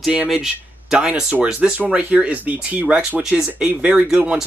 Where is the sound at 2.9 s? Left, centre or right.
Centre.